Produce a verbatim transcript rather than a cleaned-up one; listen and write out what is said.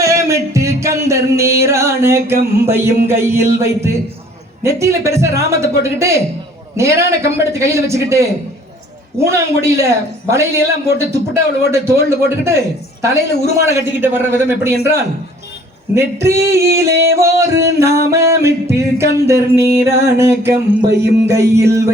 மிட்டு கந்தர் நேரான கம்பையும் கையில் வைத்து, நெத்தியில பெருசா ராமத்தை போட்டுக்கிட்டு நேரான கம்பெடுத்து கையில வச்சுக்கிட்டு, ஊனாங்குடியில வலையில எல்லாம் போட்டு துப்புட்டாவில் போட்டு தோல்ல போட்டுக்கிட்டு தலையில உருமாலை கட்டிக்கிட்டு வர்ற விதம் எப்படி என்றால், நெற்றியிலே ஒரு நாமமிட்டு கந்தர் நேரான கம்பையும் கையில்.